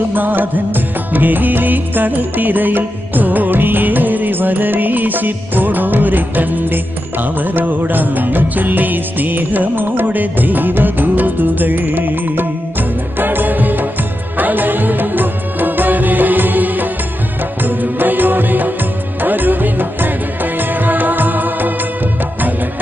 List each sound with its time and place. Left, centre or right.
0.1 s music: right